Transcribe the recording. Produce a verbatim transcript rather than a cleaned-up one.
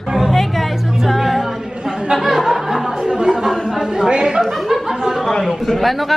Hey guys, what's up? Paano ka?